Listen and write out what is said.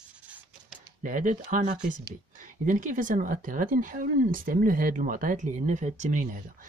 العدد A ناقص B. إذا كيف سنؤطر؟ غادي نحاولوا نستعملوا هاد المعطيات اللي عندنا في هذا التمرين هذا.